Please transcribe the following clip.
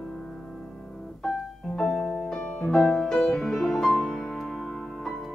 (no speech)